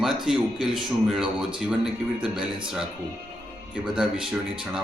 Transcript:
એમાંથી ઉકેલ શું મેળવવો, જીવનને કેવી રીતે બેલેન્સ રાખવું, એ બધા વિષયોની.